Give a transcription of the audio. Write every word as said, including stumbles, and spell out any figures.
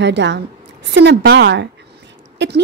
Her down. Cinnabar. It